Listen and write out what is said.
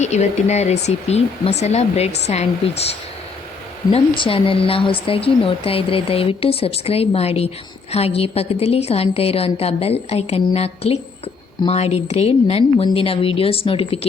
ಇವತ್ತಿನ recipe masala bread sandwich. ನಮ್ಮ ಚಾನಲ್ನ ಹೊಸದಾಗಿ ನೋಡ್ತಾ ಇದ್ದರೆ ದಯವಿಟ್ಟು ಸಬ್ಸ್ಕ್ರೈಬ್ ಮಾಡಿ. ಹಾಗೆ ಪಕ್ಕದಲ್ಲಿ ಕಾಣ್ತಾ ಇರೋವಂಥ ಬೆಲ್ ಐಕನ್ನ ಕ್ಲಿಕ್ ಮಾಡಿದರೆ ನನ್ನ ಮುಂದಿನ ವೀಡಿಯೋಸ್ ನೋಟಿಫಿಕೇಶನ್.